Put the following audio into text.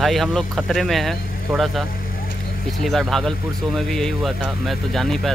भाई हम लोग खतरे में हैं थोड़ा सा। पिछली बार भागलपुर शो में भी यही हुआ था, मैं तो जा नहीं पाया।